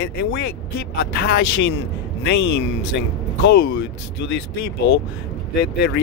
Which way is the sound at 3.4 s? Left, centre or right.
Left.